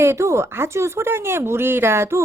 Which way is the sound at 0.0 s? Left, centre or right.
Right.